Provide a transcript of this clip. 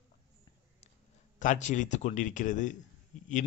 காட்சியளித்து கொண்டிருக்கிறது.